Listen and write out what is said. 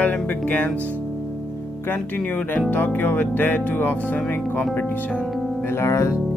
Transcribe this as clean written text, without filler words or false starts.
Paralympic Games continued in Tokyo with day 2 of swimming competition. Belarus.